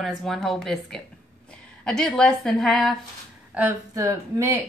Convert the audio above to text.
As one whole biscuit. I did less than half of the mix.